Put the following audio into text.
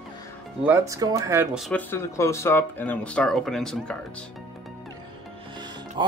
Let's go ahead, we'll switch to the close-up, and then we'll start opening some cards.